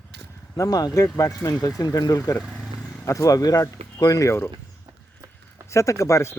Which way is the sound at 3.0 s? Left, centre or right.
Left.